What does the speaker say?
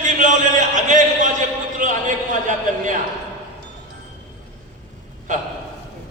मिळवलेले अनेक माझे पुत्र, अनेक माझ्या कन्या. हा.